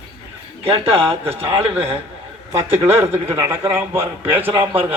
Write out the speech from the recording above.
கேட்டா இந்த ஸ்டாலின் 10 கிலோ இருந்துக்கிட்டு நடக்கிறான் பாருங்க, பேசுறான் பாருங்க.